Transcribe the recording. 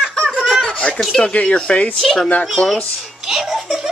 I can still get your face from that close.